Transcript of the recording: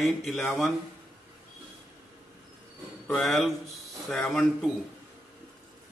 11 12 7 2।